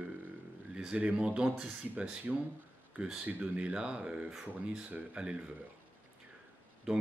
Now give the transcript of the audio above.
Les éléments d'anticipation que ces données-là fournissent à l'éleveur. Donc